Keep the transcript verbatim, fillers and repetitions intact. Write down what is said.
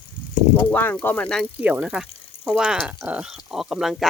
ว่างๆก็มานั่งเกี่ยวนะคะ เพราะว่าเอ่อออกกำลังกาย